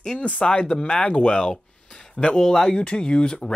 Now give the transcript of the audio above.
inside the magwell that will allow you to use